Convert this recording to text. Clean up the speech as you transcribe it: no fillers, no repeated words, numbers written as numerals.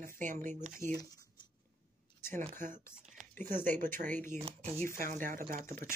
A family with you. Ten of Cups. Because they betrayed you and you found out about the betrayal.